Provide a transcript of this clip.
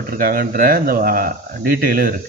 இருக்காங்கன்ற அந்த டீட்டெயிலும் இருக்குது.